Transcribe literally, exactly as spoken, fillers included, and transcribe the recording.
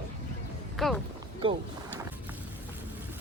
Go. Go.